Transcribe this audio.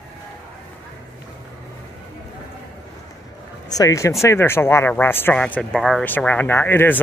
So you can see there's a lot of restaurants and bars around now. It is